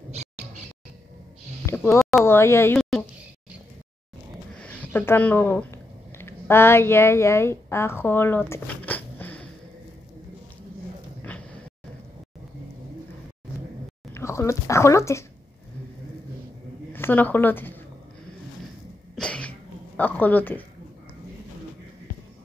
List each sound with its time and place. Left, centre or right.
0.1 s music: right
1.7 s a sound: centre
2.3 s speech: centre
4.6 s speech: centre
14.1 s speech: centre
16.9 s speech: centre
19.1 s throat clearing: centre
20.0 s speech: centre